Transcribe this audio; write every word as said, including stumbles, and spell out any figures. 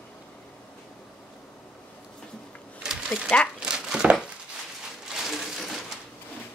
Like that.